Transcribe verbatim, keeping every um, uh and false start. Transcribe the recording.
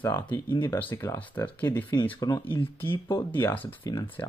In diversi cluster che definiscono il tipo di asset finanziario.